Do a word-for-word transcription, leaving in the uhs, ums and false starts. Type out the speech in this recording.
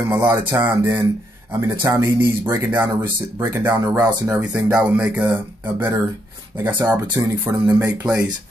Him a lot of time, then I mean the time that he needs breaking down the breaking down the routes and everything, that would make a, a better, like I said, opportunity for them to make plays.